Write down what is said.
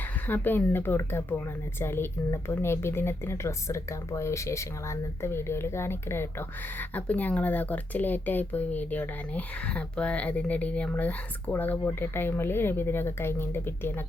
അപ്പോൾ ഇന്നിപ്പോൾ എവിടേക്കാണ് പോകണമെന്ന് വെച്ചാൽ ഇന്നിപ്പോൾ നബിദിനത്തിന് ഡ്രസ്സ് എടുക്കാൻ പോയ വിശേഷങ്ങളാണ് അന്നത്തെ വീഡിയോയിൽ കാണിക്കുന്നത് കേട്ടോ. അപ്പോൾ ഞങ്ങളതാ കുറച്ച് ലേറ്റായി പോയി വീഡിയോ ഇടാൻ. അപ്പോൾ അതിന്റെ ഇടയിൽ നമ്മൾ സ്കൂളൊക്കെ പൂട്ടിയ ടൈമിൽ നബിദിനമൊക്കെ കഴിഞ്ഞതിന്റെ പിറ്റേന്നൊക്കെ.